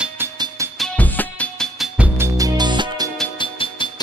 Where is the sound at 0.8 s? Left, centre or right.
Centre.